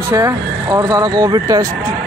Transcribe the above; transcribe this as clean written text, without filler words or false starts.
है और सारा कोविड टेस्ट।